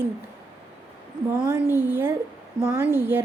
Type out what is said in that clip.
வானியற்.